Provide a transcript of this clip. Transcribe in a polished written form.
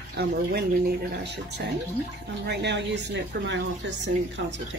Or when we need it, I should say. I'm right now using it for my office and consultation.